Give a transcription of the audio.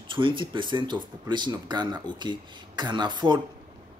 20% of population of Ghana, okay, can afford.